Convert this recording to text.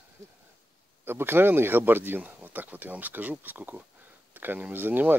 Обыкновенный габардин, вот так вот я вам скажу, поскольку тканями занимались.